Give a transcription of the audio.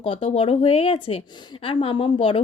কত বড় হয়ে গেছে, আর মামাম বড়।